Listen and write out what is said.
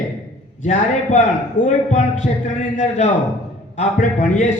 જ્યારે પણ કોઈ પણ ક્ષેત્રની અંદર જાઓ, આપણે ભણીએ.